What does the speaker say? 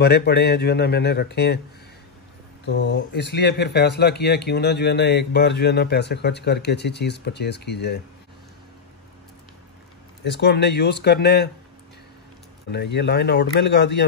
भरे पड़े हैं जो है ना मैंने रखे हैं, तो इसलिए फिर फैसला किया क्यों ना जो है ना एक बार जो है ना पैसे खर्च करके अच्छी चीज़ परचेज़ की जाए। इसको हमने यूज़ करना है। ये लाइन आउट में लगा दिया।